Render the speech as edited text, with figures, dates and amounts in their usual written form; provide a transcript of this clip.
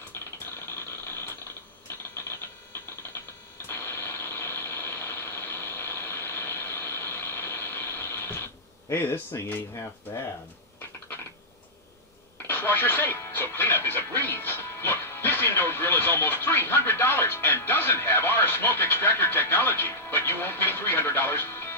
Hey, this thing ain't half bad. Dishwasher safe, so cleanup is a breeze. Look, this indoor grill is almost $300 and doesn't have our smoke extractor technology. But you won't pay $300.